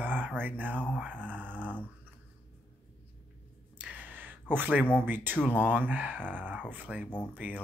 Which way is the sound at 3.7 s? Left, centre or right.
Right.